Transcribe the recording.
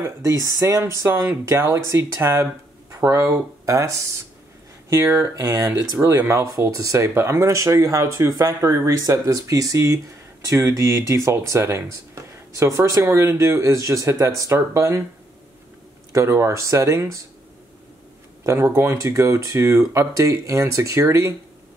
The Samsung Galaxy Tab Pro S here, and it's really a mouthful to say, but I'm going to show you how to factory reset this PC to the default settings. So first thing we're going to do is just hit that start button, go to our settings, then we're going to go to update and security.